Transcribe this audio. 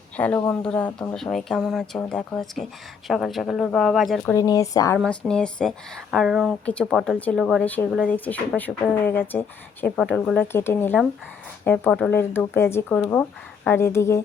Hello বন্ধুরা, তোমরা সবাই কেমন আছো? দেখো আজকে সকাল সকাল ওর বাবা বাজার করে নিয়ে এসেছে, আর মাছ নিয়ে এসেছে, আর কিছু পটল ছিল ঘরে, সেগুলো দেখছি শুকা শুকা হয়ে গেছে, সেই পটলগুলো কেটে নিলাম। পটলের দু পেঁয়াজি করব। আর এদিকে।